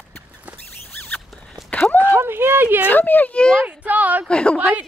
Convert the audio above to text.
Come on. Come here, you. Come here, you. White dog. White